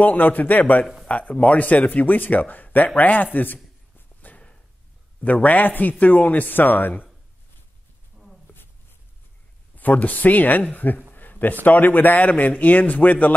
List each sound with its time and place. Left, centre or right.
0.0 s a man's voice: left
1.0 s a man's voice: left
5.2 s a man's voice: left
8.5 s a sound: left
9.8 s a man's voice: left
11.1 s a sound: left
11.6 s a man's voice: left